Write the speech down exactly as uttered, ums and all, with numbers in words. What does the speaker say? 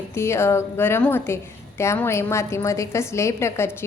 ती गरम होते, त्यामुळे मातीमध्ये कसल्याही प्रकारची.